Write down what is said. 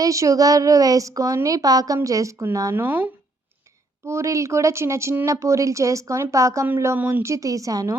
Sugar వేసుకొని పాకం చేసుకున్నాను. పూరీలు కూడా చిన్న చిన్న పూరీలు చేసుకొని పాకంలో ముంచి తీసాను.